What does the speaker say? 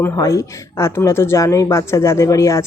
হয়। আর তোমরা তো জানোই বাচ্চা যাদের বাড়ি আছে।